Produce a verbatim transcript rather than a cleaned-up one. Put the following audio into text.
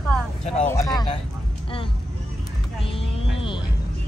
ค่ะ ฉันเอาอันเล็กนะ อ่ะ นี่